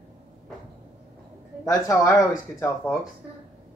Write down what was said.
That's how I always could tell, folks.